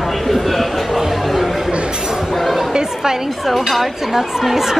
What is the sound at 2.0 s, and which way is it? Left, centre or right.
Speech, centre.